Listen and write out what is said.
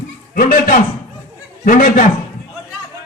రెండో ఛాన్స్, రెండో ఛాన్స్.